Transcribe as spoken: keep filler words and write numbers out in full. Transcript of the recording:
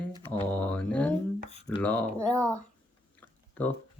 어는 러. 러. 또.